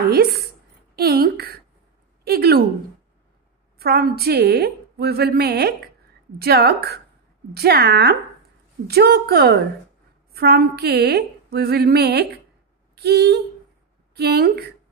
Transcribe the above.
Ice, ink, igloo. From J, we will make jug, jam, joker. From K, we will make key, king,